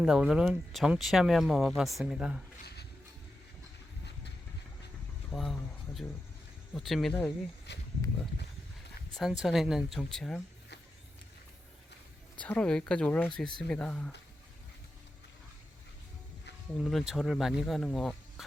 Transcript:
오늘은 정취암에 한번 와봤습니다. 와우, 아주 멋집니다. 여기 산천에 있는 정취암. 차로 여기까지 올라올 수 있습니다. 오늘은 절을 많이 가는 것.